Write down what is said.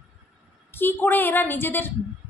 কি করে এরা নিজেদের